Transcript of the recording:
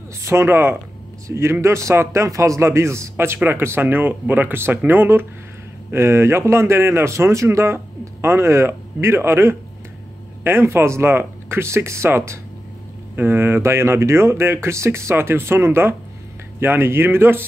Sonra 24 saatten fazla biz aç bırakırsak ne olur? Yapılan deneyler sonucunda bir arı en fazla 48 saat dayanabiliyor ve 48 saatin sonunda, yani 24